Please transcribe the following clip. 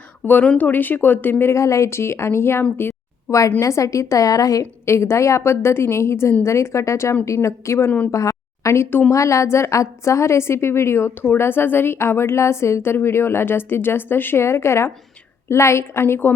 वरून थोडीशी कोथिंबीर घालायची आणि ही आमटी वाढण्यासाठी तयार आहे. एकदा या पद्धतीने ही झणझणीत कटाची आमटी नक्की बनवून पहा. आणि तुम्हाला जर आजचा हा रेसिपी व्हिडिओ थोडासा जरी आवडला असेल तर व्हिडिओला जास्तीत जास्त शेअर करा, लाईक आणि.